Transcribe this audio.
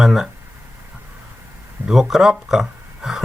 Мене двокрапка.